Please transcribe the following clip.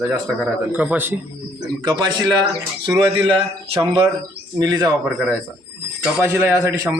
जास्त करायचा नाही. कपाशी? कपाशीला सुरुवातीला 100 मिलीचा वापर करायचा. कपाशीला यासाठी 100.